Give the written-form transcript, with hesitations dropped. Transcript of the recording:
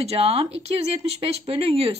Yapacağım. 275 bölü 100.